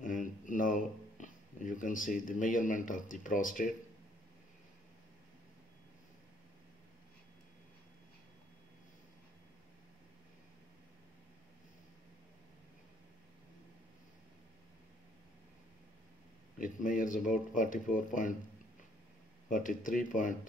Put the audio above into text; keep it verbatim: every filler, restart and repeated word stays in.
And now you can see the measurement of the prostate. It measures about forty-four point forty-three point.